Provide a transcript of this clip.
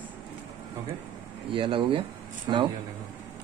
Okay, ये अलग हो गया। नाउ ये अलग हो।